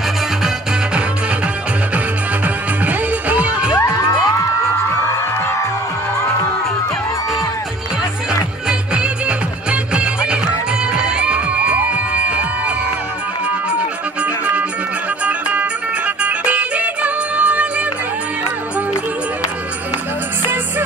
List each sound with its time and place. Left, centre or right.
2.4 s music: right
3.7 s music: left
8.3 s music: centre
10.9 s crowd: centre
14.2 s music: centre